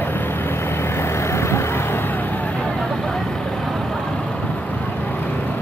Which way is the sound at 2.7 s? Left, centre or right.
Centre.